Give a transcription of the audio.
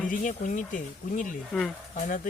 വിരിഞ്ഞ കുഞ്ഞില്ലേ, അതിനകത്ത്.